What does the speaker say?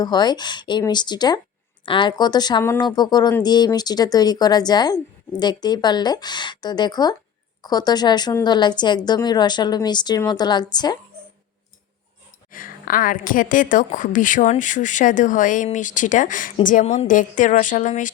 হয় এই মিষ্টিটা। আর কত সামান্য উপকরণ দিয়ে এই মিষ্টিটা তৈরি করা যায় দেখতেই পারলে। তো দেখো কত সুন্দর লাগছে, একদমই রসালো মিষ্টির মতো লাগছে। আর খেতে তো খুব ভীষণ সুস্বাদু হয় এই মিষ্টিটা, যেমন দেখতে রসালো মিষ্টি।